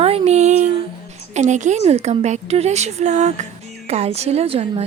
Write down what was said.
Morning and again welcome back to Reshu vlog. কাল ছিল।